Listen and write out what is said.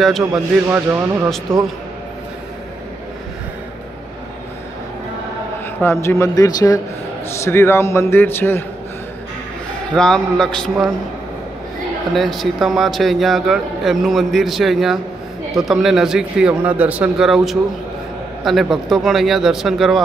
છો મંદિરમાં જવાનો રસ્તો. રામજી મંદિર છે, શ્રી રામ મંદિર છે, રામ લક્ષ્મણ અને સીતામા છે અહીંયા આગળ, એમનું મંદિર છે અહીંયા. તો તમને નજીકથી હમણાં દર્શન કરાવું છું અને ભક્તો પણ અહીંયા દર્શન કરવા.